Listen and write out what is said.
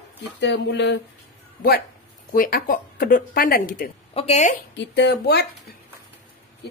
Kita mula buat kuih akok kedut pandan kita. Okey, kita buat.